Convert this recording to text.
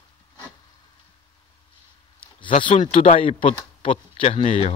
Засунь туди і подтягни його.